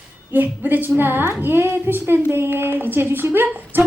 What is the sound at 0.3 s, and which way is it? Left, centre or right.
A woman's voice, right.